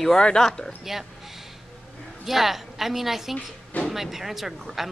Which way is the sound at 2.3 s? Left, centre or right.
Centre.